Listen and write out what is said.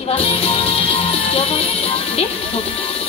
は4番レフト。